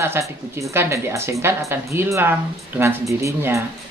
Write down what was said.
Rasa dikucilkan dan diasingkan akan hilang dengan sendirinya.